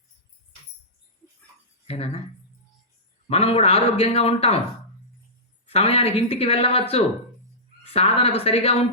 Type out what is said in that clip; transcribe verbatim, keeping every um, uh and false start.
ఏనా మనం కూడా ఆరోగ్యంగా ఉంటాం, సమయానికి ఇంటికి వెళ్ళవచ్చు, సాధనకు సరిగా ఉంటుంది.